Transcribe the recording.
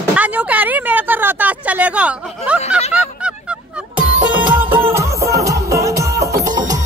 New कह रही मेरा तो रोहतास चलेगा।